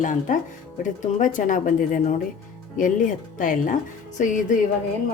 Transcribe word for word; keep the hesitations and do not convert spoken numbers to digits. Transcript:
ಅಂತ. ಬಟ್ ಇದು ತುಂಬ ಚೆನ್ನಾಗಿ ಬಂದಿದೆ ನೋಡಿ, ಎಲ್ಲಿ ಹತ್ತಾ ಇಲ್ಲ. ಸೊ ಇದು ಇವಾಗ ಏನು.